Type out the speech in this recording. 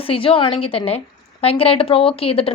സിജോ ആണെങ്കിൽ തന്നെ ഭയങ്കരമായിട്ട് പ്രൊവോക്ക് ചെയ്തിട്ടുണ്ട്.